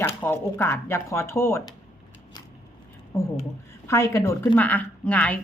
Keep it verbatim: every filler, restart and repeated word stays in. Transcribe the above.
อยากขอโอกาส อยากขอโทษ โอ้โหไพ่กระโดดขึ้นมาอะหงาย